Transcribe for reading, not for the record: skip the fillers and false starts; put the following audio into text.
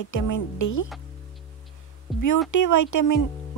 Vitamin D, beauty vitamin.